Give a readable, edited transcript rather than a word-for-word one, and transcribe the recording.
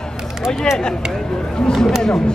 Oye.